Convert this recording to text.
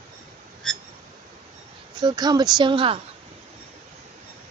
这看不清哈。